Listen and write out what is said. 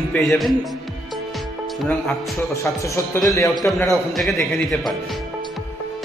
পেয়ে যাবেন। সুতরাং 770-এর লেআউটটা আপনারা ওখান থেকে দেখে নিতে পারবেন।